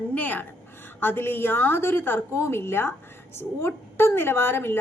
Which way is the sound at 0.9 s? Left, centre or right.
Left.